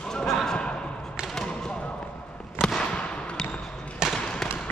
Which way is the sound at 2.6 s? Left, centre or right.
Centre.